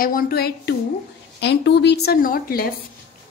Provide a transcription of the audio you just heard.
I want to add 2 and 2 beads are not left.